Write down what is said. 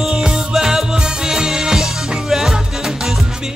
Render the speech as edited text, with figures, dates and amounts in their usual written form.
Our feet right to the.